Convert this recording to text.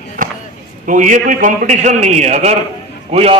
तो ये कोई कंपटीशन नहीं है। अगर कोई।